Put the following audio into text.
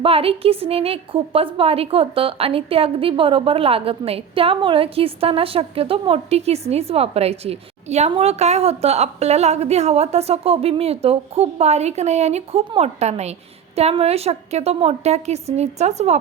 बारीक खिसणीने खूपच बारीक होतं आणि ते अगदी बरोबर लागत नाही, त्यामुळे खिसताना शक्यतो मोठी खिसणीच वापरायची. यामुळं काय होतं, आपल्याला अगदी हवा तसा कोबी मिळतो, खूप बारीक नाही आणि खूप मोठा नाही, त्यामुळे शक्यतो मोठ्या खिसणीचाच वापर.